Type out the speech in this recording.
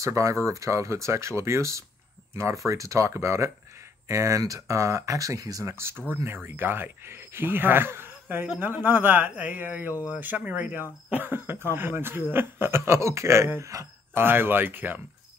Survivor of childhood sexual abuse, not afraid to talk about it. And actually, he's an extraordinary guy. He had... Hey, none of that. You'll shut me right down. Compliments do that. Okay. I like him.